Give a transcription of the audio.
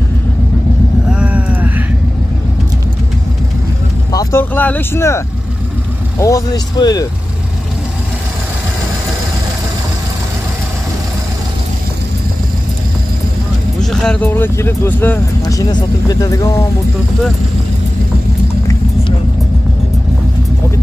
Повтор qilaylik shuni. Ovozini eshitib qo'yaylik. O'sha xaridorlar kelib do'stlar, mashina sotilib ketadigan bo'lib turibdi.